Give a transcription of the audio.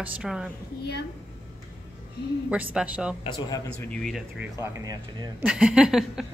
Restaurant. Yep. We're special. That's what happens when you eat at 3 o'clock in the afternoon.